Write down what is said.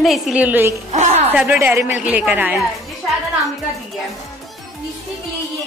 इसीलिए सब लोग डेयरी मिल्क लेकर आए हैं। ये शायद अनामिका दी है इसी के लिए। ये।